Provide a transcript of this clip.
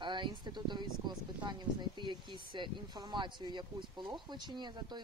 Інституту Рильського з питанням знайти якусь інформацію якусь по Лохвиччині за той.